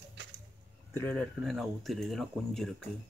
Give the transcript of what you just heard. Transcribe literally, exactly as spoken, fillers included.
திருட இருக்குன்னு நான் ஊற்றிடு, இதெல்லாம் கொஞ்சம் இருக்குது.